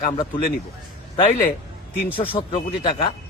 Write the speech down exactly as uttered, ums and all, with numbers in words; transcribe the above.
আমরা তুলে নিব। তাইলে তিনশো সতেরো কোটি টাকা।